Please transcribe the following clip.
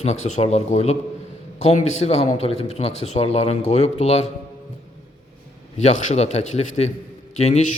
Bütün aksesuarlar qoyulub. Kombisi və hamam tualetin bütün aksesuarlarını qoyubdular. Yaxşı da təklifdir. Geniş.